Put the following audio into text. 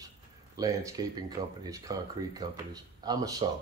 Landscaping companies, concrete companies. I'm a sub.